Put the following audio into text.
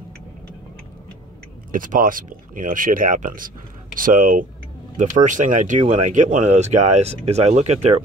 It's possible, you know, shit happens. So the first thing I do when I get one of those guys is I look at their